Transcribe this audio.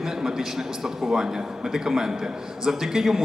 Медичне устаткування, медикаменти. Завдяки йому.